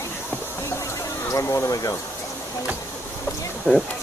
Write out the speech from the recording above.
One more, then we go.